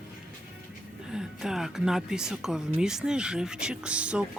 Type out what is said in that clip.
Так, напій соковмісний живчик.